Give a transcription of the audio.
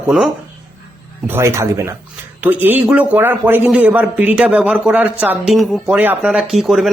কোনো ভয় থাকবে না। তো এইগুলো করার পরে কিন্তু এবার পিঁড়িটা ব্যবহার করার 4 দিন পরে আপনারা কি করবেন?